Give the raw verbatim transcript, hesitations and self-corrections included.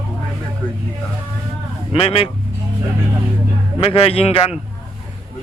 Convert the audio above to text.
ไม่ไม่เคยยิงกัน ไม่ไม่ ไม่ไม่มี ไม่เคยยิงกัน